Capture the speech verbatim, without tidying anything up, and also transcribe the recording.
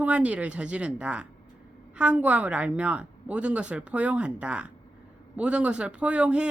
흉한 일을 저지른다. 항구함을 알면 모든 것을 포용한다. 모든 것을 포용해야.